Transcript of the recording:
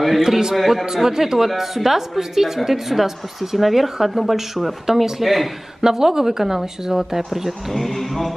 Три, вот эту вот сюда спустить, вот эту сюда спустить. И наверх одну большую. А потом, если на влоговый канал еще золотая придет, то...